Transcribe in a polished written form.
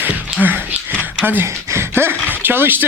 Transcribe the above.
Hadi. Heh, çalıştı.